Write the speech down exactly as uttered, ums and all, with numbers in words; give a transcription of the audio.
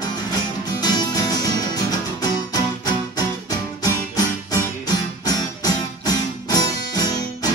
(no speech)